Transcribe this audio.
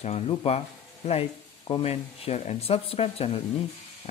Jangan lupa like, comment, share, and subscribe channel ini.